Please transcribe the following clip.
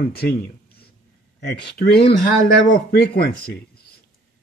Continues. Extreme high-level frequencies.